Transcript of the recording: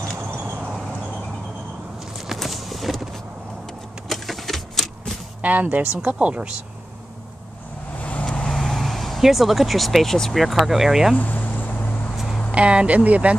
And there's some cup holders. Here's a look at your spacious rear cargo area. And in the event